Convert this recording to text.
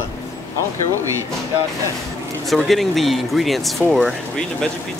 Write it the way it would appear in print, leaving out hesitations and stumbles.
I don't care what we eat. So we're getting the ingredients for We're eating a veggie pizza.